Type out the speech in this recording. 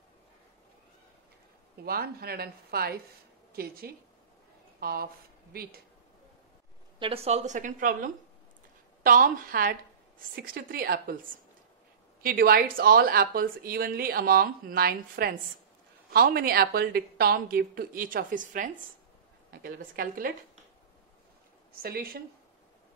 105 kg of wheat. Let us solve the second problem. Tom had 63 apples. He divides all apples evenly among 9 friends. How many apples did Tom give to each of his friends? Okay, let us calculate. Solution.